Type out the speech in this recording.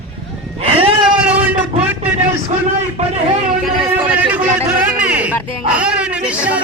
ఏడవ రౌండ్ పూర్తి చేసుకున్నాయి. 1750 అడుగుల దూరాన్ని 6 నిమిషాలు.